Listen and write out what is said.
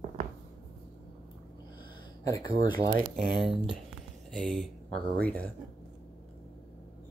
Had a Coors Light and a margarita.